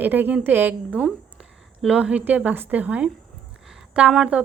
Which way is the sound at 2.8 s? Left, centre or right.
Right.